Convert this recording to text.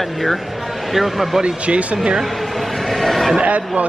Here with my buddy Jason here. And Ed, well,